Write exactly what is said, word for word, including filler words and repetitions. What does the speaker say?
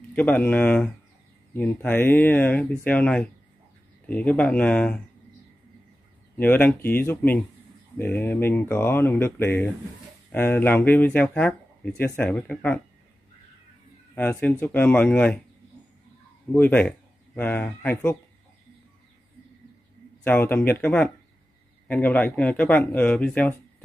Các bạn uh, nhìn thấy video này thì các bạn uh, nhớ đăng ký giúp mình để mình có động lực để uh, làm cái video khác để chia sẻ với các bạn. À, xin chúc uh, mọi người vui vẻ và hạnh phúc. Chào tạm biệt các bạn. Hẹn gặp lại các bạn ở video.